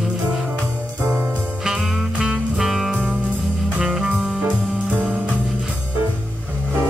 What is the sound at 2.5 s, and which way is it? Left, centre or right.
Music, centre.